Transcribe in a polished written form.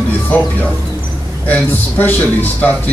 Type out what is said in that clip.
Ethiopia, and especially starting.